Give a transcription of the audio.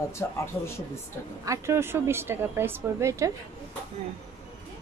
আচ্ছা, 1820 টাকা। 1820 টাকা প্রাইস পড়বে এটার। হ্যাঁ।